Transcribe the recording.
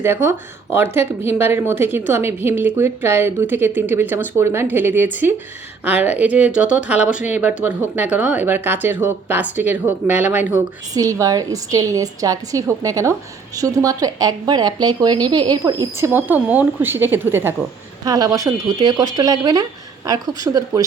দেখো অর্ধেক ভিমবারের মধ্যে কিন্তু আমি ভিম লিকুইড প্রায় 2 থেকে 3 টেবিল চামচ পরিমাণ ঢেলে দিয়েছি। আর এই যে যত থালা বাসন এবার তোমার হোক না কেন, এবার কাচের হোক, প্লাস্টিকের হোক, মেলামাইন হোক, সিলভার, স্টেনলেস, যা কিছুই হোক না কেন, শুধুমাত্র একবার অ্যাপ্লাই করে নেবে। এরপর ইচ্ছে মতো মন খুশি রেখে ধুতে থাকো। থালা বাসন ধুতেও কষ্ট লাগবে না, আর খুব সুন্দর।